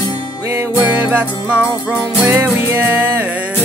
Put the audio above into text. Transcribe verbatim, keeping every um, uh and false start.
We ain't worried about tomorrow from where we at.